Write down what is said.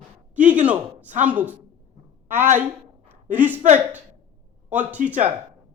কি কিনো? Some books. I respect all teacher.